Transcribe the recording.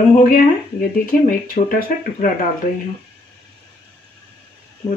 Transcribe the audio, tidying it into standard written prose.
हो गया है। ये देखिए मैं एक छोटा सा टुकड़ा डाल रही हूँ।